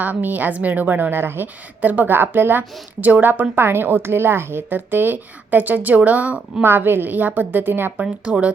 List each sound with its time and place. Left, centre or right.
0.0 s a woman's voice: right
3.5 s a woman's voice: right
6.7 s a woman's voice: right
8.0 s a woman's voice: right